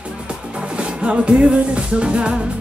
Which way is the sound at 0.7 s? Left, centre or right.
Right.